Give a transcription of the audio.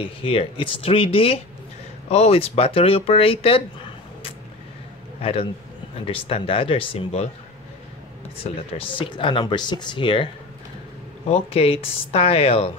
Here, it's 3D. Oh, it's battery operated. I don't understand the other symbol. It's a letter 6, number 6 here. Okay, it's style.